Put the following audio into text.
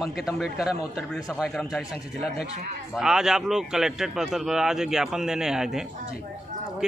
अंकित अम्बेडकर है, मैं उत्तर प्रदेश सफाई कर्मचारी संघ से जिलाध्यक्ष हूँ। आज आप लोग कलेक्ट्रेट परिसर पर आज ज्ञापन देने आए थे जी।